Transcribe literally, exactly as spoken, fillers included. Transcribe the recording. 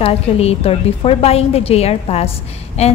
Calculator before buying the J R Pass and